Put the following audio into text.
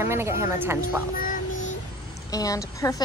I'm gonna get him a 10-12. And perfect.